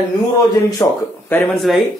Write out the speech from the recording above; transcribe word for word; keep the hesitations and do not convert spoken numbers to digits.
Neurogenic shock. കാര്യം മനസ്സിലായി.